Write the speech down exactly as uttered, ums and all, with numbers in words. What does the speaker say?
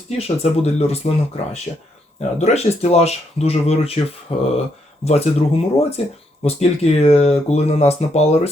Це буде для рослинок краще. До речі, стілаж дуже виручив в двадцять другому році, оскільки коли на нас напала Росія,